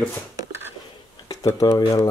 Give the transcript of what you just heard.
Aquí está todavía la